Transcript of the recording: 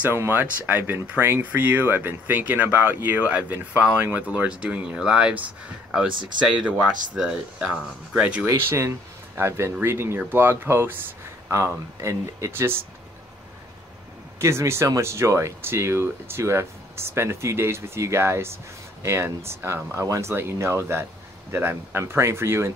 So much. I've been praying for you. I've been thinking about you. I've been following what the Lord's doing in your lives. I was excited to watch the graduation. I've been reading your blog posts, and it just gives me so much joy to have spent a few days with you guys. And I wanted to let you know that I'm praying for you and